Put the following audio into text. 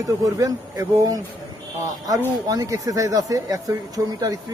করবেন এবং আরও অনেক এক্সারসাইজ আছে, 100 মিটার।